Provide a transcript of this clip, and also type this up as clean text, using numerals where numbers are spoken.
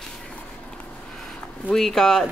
We got